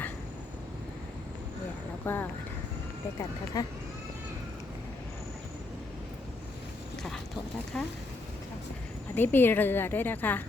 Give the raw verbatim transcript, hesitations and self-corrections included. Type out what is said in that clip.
เนี่ยเราก็ ด้วยกันนะคะ ค่ะโทษนะคะ อันนี้มีเรือด้วยนะคะ